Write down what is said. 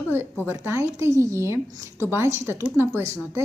Ви повертаєте її, то бачите, тут написано.